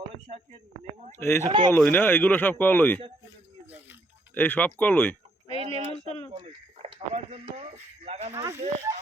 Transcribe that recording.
এই যে কলই না, এগুলো সব কলই, এই সব কলই। এই নেমন্তন্ন। খাবার জন্য লাগানো হয়েছে।